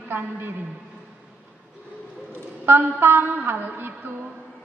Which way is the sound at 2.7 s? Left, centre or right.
Right.